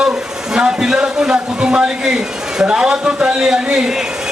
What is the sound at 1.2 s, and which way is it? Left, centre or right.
A man's voice, right.